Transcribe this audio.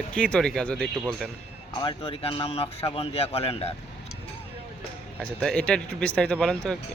কি তরিকা যদি একটু বলতেন? আমার তরিকার নাম নকশাবন্দিয়া ক্যালেন্ডার। আচ্ছা, তা এটা একটু বিস্তারিত বলেন তো।